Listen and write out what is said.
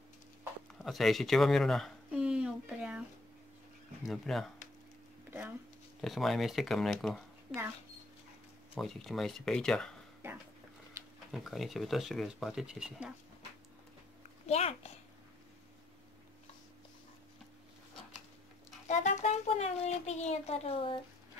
Asta a ieșit ceva, Miruna? Nu prea. Nu prea. Prea. Trebuie să mai amestecăm noi cu... Da. Uite ce mai este pe aici. Da. În caniță pe toți și vezi, poate ce iese. Da. Iac. Dar dacă nu punem lipit din